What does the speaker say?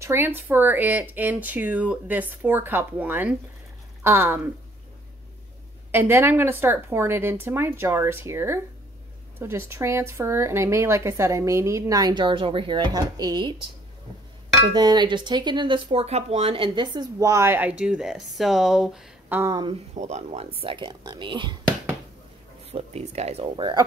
Transfer it into this 4-cup one. And then I'm going to start pouring it into my jars here. So just transfer, and I may, like I said, I may need 9 jars over here. I have 8. So then I just take it in this 4-cup one, and this is why I do this. So hold on one second. Let me flip these guys over.